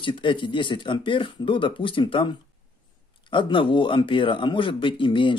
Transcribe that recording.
Эти 10 ампер до, допустим, там 1 ампера, а может быть и меньше.